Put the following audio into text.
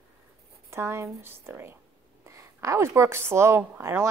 Times 3. I always work slow. I don't